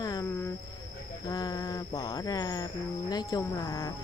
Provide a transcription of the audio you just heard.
bỏ ra, nói chung là.